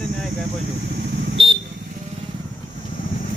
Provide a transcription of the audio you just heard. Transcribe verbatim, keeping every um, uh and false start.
न्याय काय पाहिजे.